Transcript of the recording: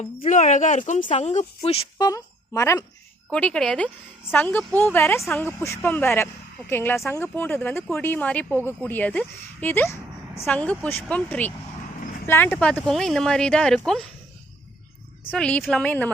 அவ்வளோ அழகாக இருக்கும். சங்கு புஷ்பம் மரம், கொடி கிடையாது. சங்கு பூ வேறு, சங்கு புஷ்பம் வேறு. ஓகேங்களா? சங்கு பூன்றது வந்து கொடி மாதிரி போகக்கூடியது. இது சங்கு புஷ்பம் ட்ரீ. பிளான்ட் பார்த்துக்கோங்க, இந்த மாதிரி தான் இருக்கும். ஸோ லீஃப் எல்லாமே இந்த மாதிரி.